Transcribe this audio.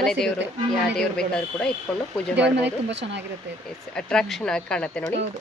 ಮನೆ ದೇವರು, ಯಾವ ದೇವ್ರು ಬೇಕಾದ್ರೂ ಕೂಡ ಇಟ್ಕೊಂಡು ಪೂಜೆ ಮಾಡಬಹುದು. ತುಂಬಾ ಚೆನ್ನಾಗಿರುತ್ತೆ ಇದು. ಅಟ್ರಾಕ್ಷನ್ ಆಗಿ ಕಾಣುತ್ತೆ ನೋಡಿ. ಹೌದು.